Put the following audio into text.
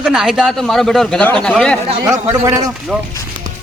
નાહી દા તો મારો બેટો ગજબ કરી નાખશે. ફટોફટ હેડો.